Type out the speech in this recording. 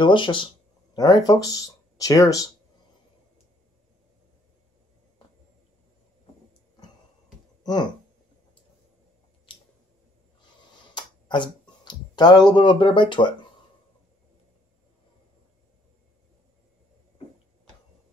Delicious. All right, folks. Cheers. Has got a little bit of a bitter bite to it.